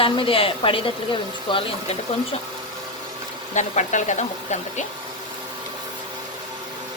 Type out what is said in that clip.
దాని మీద పడేటట్లుగా ఉంచుకోవాలి, ఎందుకంటే కొంచెం దాన్ని పట్టాలి కదా ముక్కకంతకి.